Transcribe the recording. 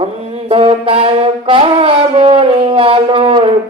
অন্ধকার কবরে আলোর।